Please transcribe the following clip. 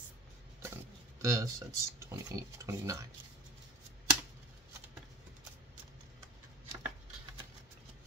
Then this, that's 28, 29.